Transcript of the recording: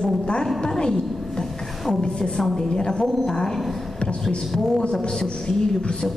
Voltar para Ítaca. A obsessão dele era voltar para sua esposa, para o seu filho, para o seu